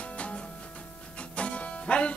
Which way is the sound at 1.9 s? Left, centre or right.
Left.